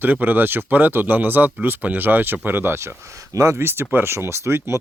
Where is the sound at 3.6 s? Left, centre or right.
Right.